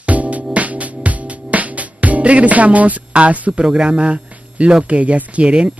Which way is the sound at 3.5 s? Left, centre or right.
Centre.